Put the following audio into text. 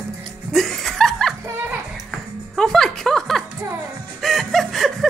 Oh my god!